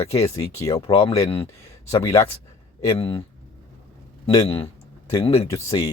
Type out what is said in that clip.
ระเข้สีเขียวพร้อมเลนส์ Summilux M 1 ถึง 1.4